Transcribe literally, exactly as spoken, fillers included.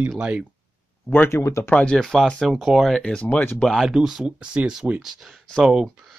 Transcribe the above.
Like working with the Project Fi SIM card as much, but I do sw- see it switch. So.